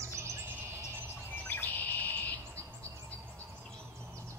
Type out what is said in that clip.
(no speech)